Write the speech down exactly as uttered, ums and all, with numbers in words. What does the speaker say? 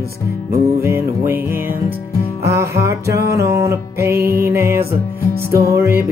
Move in the wind, a heart drawn on a pain as a story.